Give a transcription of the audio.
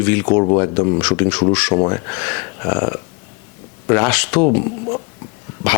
Reveal করব একদম shooting শুরুর সময়। রাশ তো।